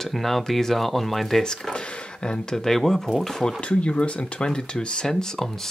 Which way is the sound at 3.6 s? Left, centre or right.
Left.